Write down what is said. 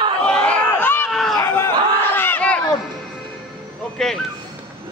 Oke.